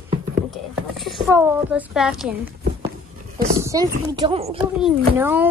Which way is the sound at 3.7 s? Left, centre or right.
Centre.